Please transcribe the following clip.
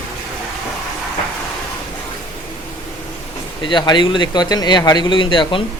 এই যে হাঁড়িগুলো দেখতে পাচ্ছেন, এই হাঁড়িগুলো কিন্তু এখন।